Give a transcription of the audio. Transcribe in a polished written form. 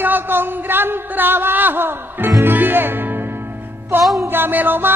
Con gran trabajo, bien, póngamelo más.